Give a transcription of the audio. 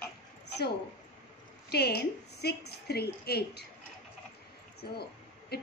So 10, 6, 3, 8. So it